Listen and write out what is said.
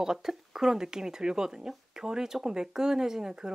것 같은 그런 느낌이 들거든요. 결이 조금 매끈해지는 그런.